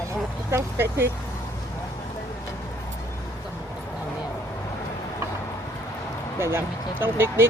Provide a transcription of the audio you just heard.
ต้องพลิก แบบยังต้องพลิกดิก